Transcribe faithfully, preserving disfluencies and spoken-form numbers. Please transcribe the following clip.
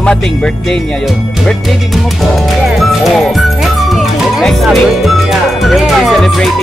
Dumating, birthday niya yun. Birthday din mo po. Yes. Oh. Next week. Next week. Yes. We'll be celebrating.